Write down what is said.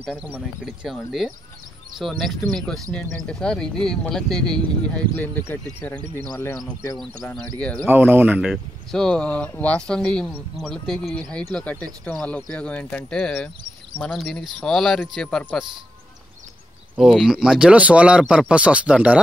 కనుక మనం ఇక్కడ ఇచ్చామండి. సో నెక్స్ట్ మీ క్వశ్చన్ ఏంటంటే సార్, ఇది ముళ్ళతీగ ఈ హైట్లో ఎందుకు కట్టించారంటే దీనివల్ల ఏమన్నా ఉపయోగం ఉంటుందా అని అడిగారు. అవునవునండి. సో వాస్తవంగా ఈ ముళ్ళతీగ ఈ హైట్లో కట్టించడం వల్ల ఉపయోగం ఏంటంటే మనం దీనికి సోలార్ ఇచ్చే పర్పస్. ఓ, మధ్యలో సోలార్ పర్పస్ వస్తుంది అంటారా?